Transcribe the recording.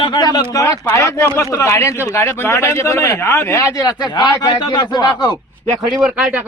काढलं का? मुळात पायाच नाही मजबूत. दाखवा पत्रा. गाड्या बंद पाहिजे, बरोबर गाड्यांचं नाही, आहे. पण ह्या आधी रस्त्यात काय ह्या काय काय ते रस्ता दाखवा. दाखव. या खडीवर काय टाकलं?